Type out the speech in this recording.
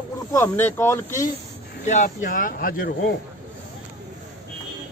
उनको हमने कॉल की कि आप यहाँ हाजिर हों।